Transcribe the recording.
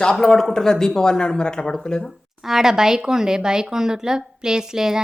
షాప్లో పడుకుంటారు కదా దీపావళి నాడు, మరి అట్లా పడుకోలేదు? ఆడ బైక్ ఉండే, బైక్ ఉండుట్లో ప్లేస్ లేదా.